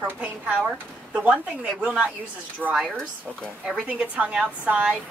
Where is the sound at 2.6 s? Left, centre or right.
Centre.